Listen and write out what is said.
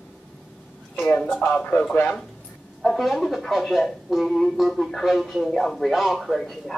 In our program. At the end of the project, we will be creating, and we are creating,